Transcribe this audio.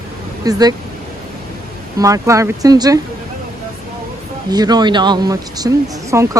Biz de marklar bitince euro ile almak için son.